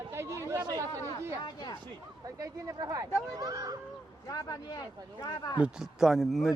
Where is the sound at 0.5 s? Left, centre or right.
Right.